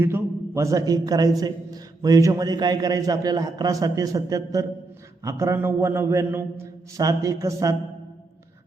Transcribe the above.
लिहितो, वजा 1 करायचं आहे. मग याच्यामध्ये काय करायचं आपल्याला? 11 7 77, 11 9 99, 7 1 7.